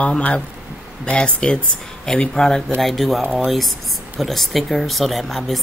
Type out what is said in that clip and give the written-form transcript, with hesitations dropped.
All my baskets, every product that I do, I always put a sticker so that my business.